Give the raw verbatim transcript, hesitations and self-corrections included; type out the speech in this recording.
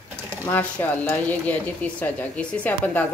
माशाअल्लाह ये गया जी तीसरा जग। इसी से आप अंदाज़ा।